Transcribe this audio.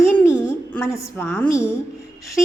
ఆయన్ని మన స్వామి శ్రీ.